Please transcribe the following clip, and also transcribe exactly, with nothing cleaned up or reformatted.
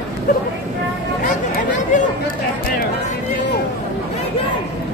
I love you.